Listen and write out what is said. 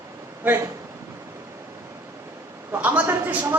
হয়ে থাকে। তো আমাদের যে সমাজ।